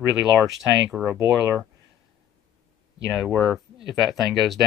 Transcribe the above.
really large tank or a boiler, you know, where if that thing goes down.